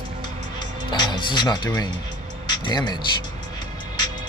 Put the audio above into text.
This is not doing damage.